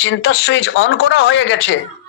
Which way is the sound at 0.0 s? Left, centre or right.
Left.